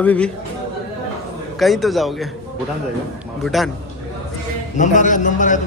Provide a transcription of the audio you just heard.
अभी भी कहीं तो जाओगे? भूटान जाएगा। भूटान। नंबर है।